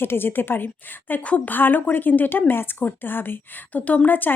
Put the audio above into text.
কেটে যেতে পারে, তাই খুব ভালো করে কিন্তু এটা ম্যাশ করতে হবে। তো তোমরা চাই।